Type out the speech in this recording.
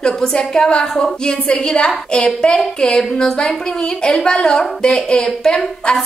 Lo puse acá abajo y enseguida EP, que nos va a imprimir el valor de EPEM.